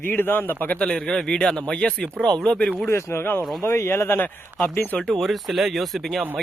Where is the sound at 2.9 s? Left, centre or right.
Left.